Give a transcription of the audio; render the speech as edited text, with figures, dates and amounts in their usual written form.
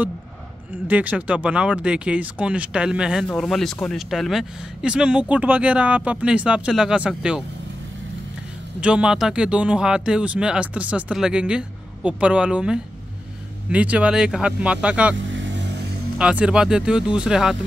देख सकते हो, बनावट देखिए, इस्कॉन स्टाइल में है, normal ISKCON style में। इसमें मुकुट वगैरह आप अपने हिसाब से लगा सकते हो। जो माता के दोनों हाथ है उसमें अस्त्र शस्त्र लगेंगे ऊपर वालों में, नीचे वाले एक हाथ माता का आशीर्वाद देते हुए दूसरे हाथ में।